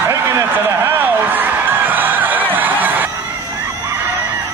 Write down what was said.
Taking it to the house.